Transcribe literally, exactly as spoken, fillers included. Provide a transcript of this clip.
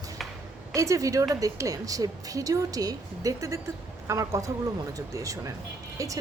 এই যে ভিডিওটা দেখলেন, সেই ভিডিওটি দেখতে দেখতে আমার কথাগুলো মনোযোগ দিয়ে শোনেন। এই।